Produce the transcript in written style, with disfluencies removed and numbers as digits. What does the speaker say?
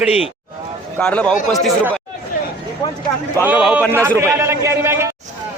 कारला भाव 35 रुपये, वांगा भाव 50 रुपये.